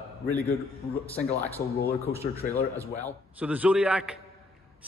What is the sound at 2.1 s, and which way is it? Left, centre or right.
Speech, left.